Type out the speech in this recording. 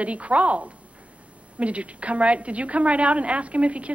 That he crawled. I mean, did you come right out and ask him if he kissed?